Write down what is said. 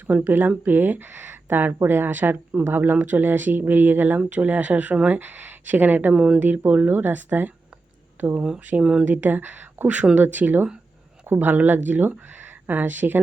কিছুক্ষণ পেলাম, পেয়ে তারপরে আসার ভাবলাম চলে আসি, বেরিয়ে গেলাম। চলে আসার সময় সেখানে একটা মন্দির পড়লো রাস্তায়। তো সেই মন্দিরটা খুব সুন্দর ছিল, খুব ভালো লাগছিলো। আর সেখানে।